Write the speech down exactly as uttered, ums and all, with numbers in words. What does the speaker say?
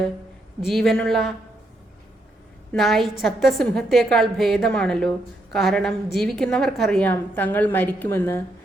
ജീവനുള്ള നായ് ചത്ത സിംഹത്തേക്കാൾ ഭേദമാണല്ലോ. കാരണം ജീവിക്കുന്നവർക്കറിയാം തങ്ങൾ മരിക്കുമെന്ന്.